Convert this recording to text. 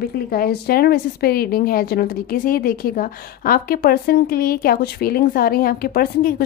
Guys, general basis पे reading है, general तरीके से ही देखिएगा आपके पर्सन के लिए क्या कुछ फीलिंग्स आ रही हैं, आपके पर्सन की कुछ।